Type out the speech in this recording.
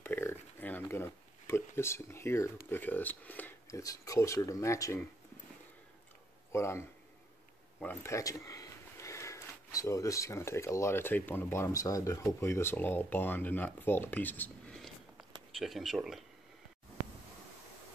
Prepared, and I'm going to put this in here because it's closer to matching what I'm patching. So this is going to take a lot of tape on the bottom side to hopefully this will all bond and not fall to pieces. Check in shortly.